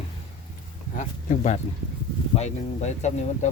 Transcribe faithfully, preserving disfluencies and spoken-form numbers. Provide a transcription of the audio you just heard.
ฮะ จักบาทนี่ ใบหนึ่งใบซ้ำนี่มันจะ